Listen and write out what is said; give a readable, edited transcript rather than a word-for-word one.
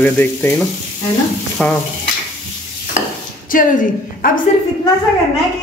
देखते हैं ना, है ना। हाँ चलो जी, अब सिर्फ इतना सा करना है कि।